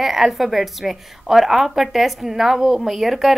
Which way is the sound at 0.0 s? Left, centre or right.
Centre.